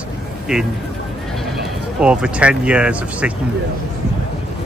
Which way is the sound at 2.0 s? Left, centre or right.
Centre.